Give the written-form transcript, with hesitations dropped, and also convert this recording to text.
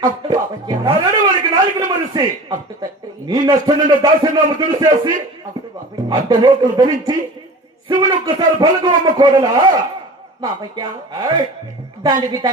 అవును బాబయ్య. నా వారికి నాలుగును మరిసి అవును తండ్రి. నీ నష్టం నుండి దాసనాము తుడిసేసి అవును బాబయ్య. అడ్డరేకులు ధరించి శివుని ఒక్కసారి పలుకు అమ్మ కోడలా. బాబయ్య, దాని.